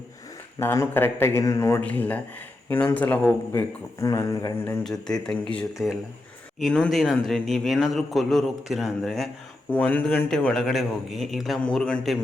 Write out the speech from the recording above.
ನಾನು ಕರೆಕ್ಟಾಗಿ ಇನ್ನೂ ನೋಡಲಿಲ್ಲ, ಇನ್ನೊಂದು ಸಲ ಹೋಗಬೇಕು ನನ್ನ ಗಂಡನ ಜೊತೆ, ತಂಗಿ ಜೊತೆ ಎಲ್ಲ. ಇನ್ನೊಂದೇನೆಂದರೆ, ನೀವೇನಾದರೂ ಕೊಲ್ಲೂರು ಹೋಗ್ತೀರಾ ಅಂದರೆ 1 ಗಂಟೆ ಒಳಗಡೆ ಹೋಗಿ, ಇಲ್ಲ 3 ಗಂಟೆ.